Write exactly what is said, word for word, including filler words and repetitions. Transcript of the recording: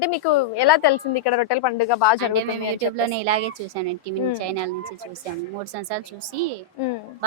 అంటే మీకు ఎలా తెలిసింది ఇక్కడ రొట్టెల పండుగ బాగా అంటే మేము జరుగుతుంది అని యూట్యూబ్ లోనే ఇలాగే చూసాను, టీవీ మ్మ్. ఛానల్ నుంచి చూసాము. మూడు సంవత్సరాలు చూసి. ఉమ్.